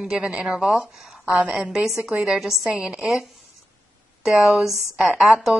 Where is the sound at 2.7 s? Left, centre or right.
Right.